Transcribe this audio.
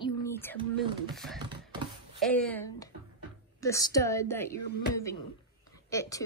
You need to move and the stud that you're moving it to.